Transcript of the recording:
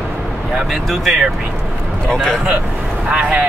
Yeah, I've been through therapy. And, Okay. I